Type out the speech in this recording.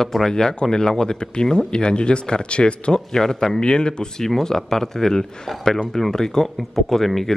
Por allá con el agua de pepino y yo ya escarché esto. Y ahora también le pusimos, aparte del pelón pelón rico, un poco de Miguel.